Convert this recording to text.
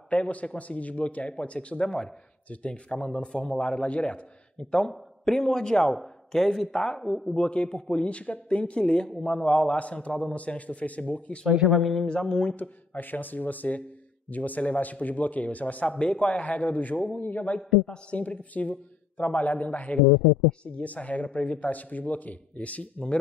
Até você conseguir desbloquear, e pode ser que isso demore. Você tem que ficar mandando formulário lá direto. Então, primordial, quer evitar o bloqueio por política, tem que ler o manual lá, Central do Anunciante do Facebook. Isso aí já vai minimizar muito a chance de você levar esse tipo de bloqueio. Você vai saber qual é a regra do jogo e já vai tentar sempre que possível trabalhar dentro da regra, você tem que seguir essa regra para evitar esse tipo de bloqueio. Esse número.